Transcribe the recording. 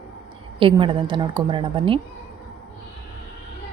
ಹೇಗೆ ಮಾಡೋದಂತ ನೋಡ್ಕೊಂಬರೋಣ ಬನ್ನಿ.